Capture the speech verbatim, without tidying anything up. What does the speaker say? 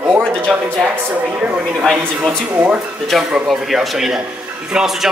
Or the jumping jacks over here, or you can do high knees if you want to, or the jump rope over here. I'll show you that. You can also jump.